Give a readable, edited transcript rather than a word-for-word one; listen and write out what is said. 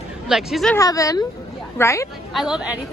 Lexi's in heaven, right? I love anything.